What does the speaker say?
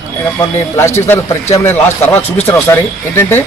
కొన్ని ప్లాస్టిక్ ప్రత్యామ్నాయం లాస్ట్ తర్వాత చూపిస్తారు ఒకసారి. ఏంటంటే.